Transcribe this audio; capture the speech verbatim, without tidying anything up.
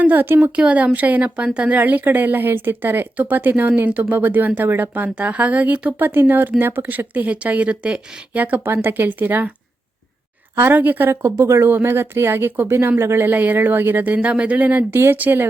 ಒಂದು ಅತಿ ಮುಖ್ಯವಾದ ಅಂಶ ಏನಪ್ಪ ಅಂತಂದರೆ, ಹಳ್ಳಿ ಕಡೆ ಎಲ್ಲ ಹೇಳ್ತಿರ್ತಾರೆ, ತುಪ್ಪ ತಿನ್ನೋನು ನೀನು ತುಂಬ ಬುದ್ಧಿವಂತ ಬಿಡಪ್ಪ ಅಂತ. ಹಾಗಾಗಿ ತುಪ್ಪ ತಿನ್ನೋರ್ ಜ್ಞಾಪಕ ಶಕ್ತಿ ಹೆಚ್ಚಾಗಿರುತ್ತೆ. ಯಾಕಪ್ಪ ಅಂತ ಕೇಳ್ತೀರಾ? ಆರೋಗ್ಯಕರ ಕೊಬ್ಬುಗಳು ಒಮೆಗಾ ತ್ರೀ ಹಾಗೆ ಕೊಬ್ಬಿನಾಮ್ಲಗಳೆಲ್ಲ ಹೇರಳವಾಗಿರೋದ್ರಿಂದ ಮೆದುಳಿನ D H A.